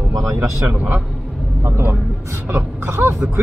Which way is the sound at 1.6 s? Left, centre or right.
Right.